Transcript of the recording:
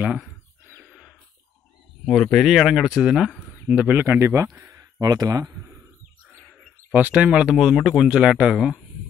ஒரு பெரிய இடம் கிடச்சிதுன்னா இந்த பில்லு கண்டிப்பாக வளர்த்தலாம். ஃபஸ்ட் டைம் வளர்த்தும் போது மட்டும் கொஞ்சம் லேட்டாகும்.